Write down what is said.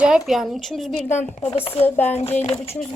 Acayip yani. Üçümüz birden, babası, ben, Ceylin, üçümüz.